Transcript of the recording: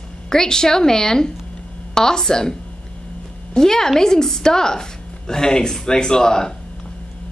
Great show, man. Awesome. Yeah, amazing stuff. Thanks. Thanks a lot.